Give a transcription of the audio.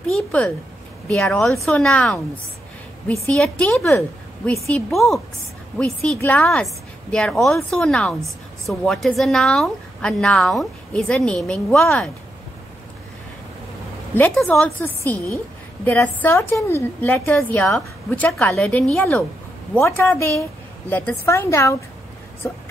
People, they are also nouns. We see a table, we see books, we see glass. They are also nouns. So what is a noun? A noun is a naming word. Let us also see there are certain letters here which are colored in yellow. What are they? Let us find out. So